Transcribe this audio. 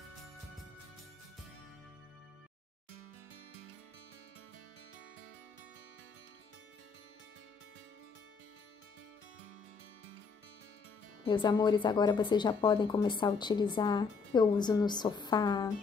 Meus amores, agora vocês já podem começar a utilizar. Eu uso no sofá.